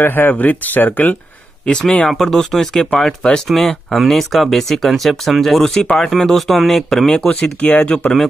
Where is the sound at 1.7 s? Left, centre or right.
Centre.